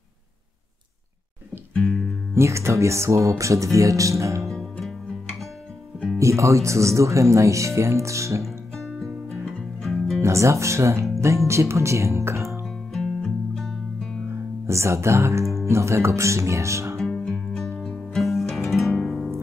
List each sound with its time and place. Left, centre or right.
1.8 s music: centre
2.3 s speech: right
4.5 s music: centre
6.1 s speech: right
8.7 s music: centre
10.2 s speech: right
12.6 s music: centre
14.7 s speech: right
17.0 s music: centre